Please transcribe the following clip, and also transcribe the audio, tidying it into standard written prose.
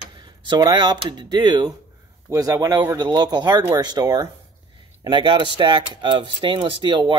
So what I opted to do was I went over to the local hardware store and I got a stack of stainless steel